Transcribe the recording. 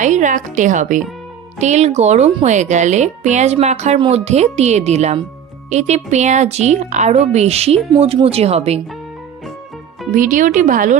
রাখতে হবে। তেল গরম হয়ে গেলে পেঁয়াজ মাখার মধ্যে দিয়ে দিলাম। এতে পেঁয়াজি আরও বেশি মুচমুচে হবে। ভিডিওটি ভালো।